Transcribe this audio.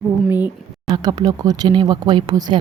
భూమి లాకప్లో కూర్చుని ఒకవైపు.